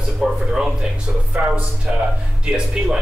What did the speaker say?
Support for their own thing. So the Faust DSP.